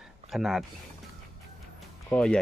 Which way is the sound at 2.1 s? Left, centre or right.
Centre.